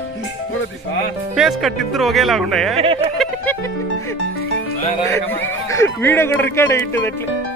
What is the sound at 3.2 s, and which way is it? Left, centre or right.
Music, centre.